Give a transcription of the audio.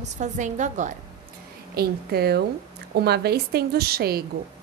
Fazendo agora. Então, uma vez tendo chego